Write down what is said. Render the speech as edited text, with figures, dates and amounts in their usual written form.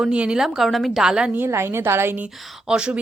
নিয়ে নিলাম, কারণ আমি ডালা নিয়ে লাইনে দাঁড়াইনি, অসুবিধা।